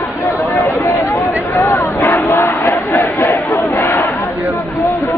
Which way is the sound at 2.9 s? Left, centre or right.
Left.